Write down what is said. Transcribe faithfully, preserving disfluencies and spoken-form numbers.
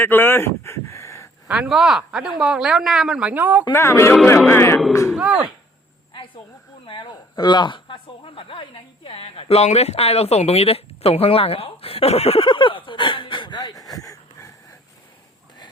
กเลย อันก็อันต้องบอกแล้วหน้ามันมายก หน้าไม่ยกเลยเหรอไอ้อะ เออ ไอ้ส่งลูกปูนมาโล เหรอ ถ้าส่งให้บัดได้นะฮิแจกอะ ลองดิไอ้ลองส่งตรงนี้ดิ ส่งข้างล่างอะ ส่งหน้านี่หนูได้